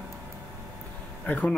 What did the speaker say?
এখন।